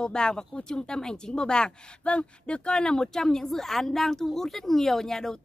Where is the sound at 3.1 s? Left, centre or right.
Centre.